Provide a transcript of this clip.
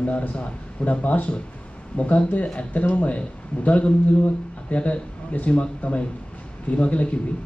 බණ්ඩාර සහ ගොඩක් පාර්ශ්ව මොකද්ද ඇත්තටම මුදල් ගනුදෙනුවක් අතයට ගැසීමක් තමයි තියෙනවා කියලා කිව්වේ.